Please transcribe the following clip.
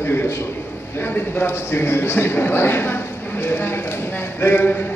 Ιασόνου. Κάντε την πρόταση. Στην Χαρά. Δεν.